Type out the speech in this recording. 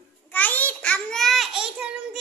Guide, আমরা এই showroom.